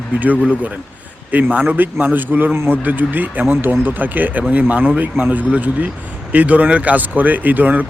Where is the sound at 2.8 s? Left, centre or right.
Right.